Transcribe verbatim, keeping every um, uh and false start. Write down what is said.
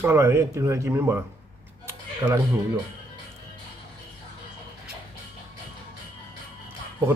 อร่อยเนี่ยกินอะไรกินไม่หมด กำลังหิวอยู่